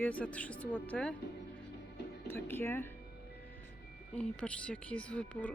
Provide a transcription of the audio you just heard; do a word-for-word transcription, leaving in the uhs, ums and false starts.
Za trzy złote. Takie. I patrzcie, jaki jest wybór.